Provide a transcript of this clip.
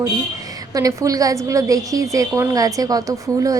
করি, মানে ফুল গাছগুলো দেখি যে কোন গাছে কত ফুল।